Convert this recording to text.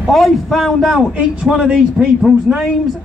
I found out each one of these people's names.